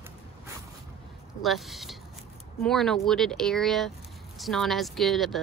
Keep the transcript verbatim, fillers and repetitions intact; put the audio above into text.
Left more in a wooded area. It's not as good of a